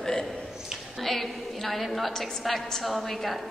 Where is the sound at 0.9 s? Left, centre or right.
Centre.